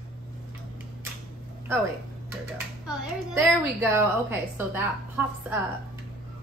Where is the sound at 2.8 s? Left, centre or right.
Centre.